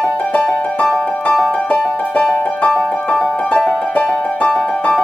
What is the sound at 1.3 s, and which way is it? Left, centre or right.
Music, centre.